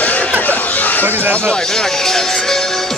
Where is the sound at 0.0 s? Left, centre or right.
Left.